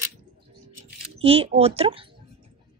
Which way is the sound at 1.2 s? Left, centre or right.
Centre.